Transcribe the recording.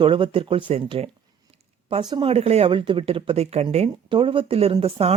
தொழுவத்திற்குள் சென்றேன். பசுமாடுகளை அவிழ்த்து விட்டிருப்பதைக் கண்டேன். தொழுவத்திலிருந்த சாண.